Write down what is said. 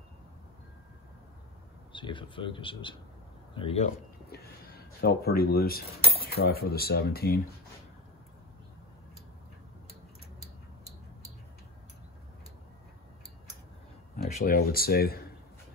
See if it focuses. There you go. Felt pretty loose. Try for the 17. Actually, I would say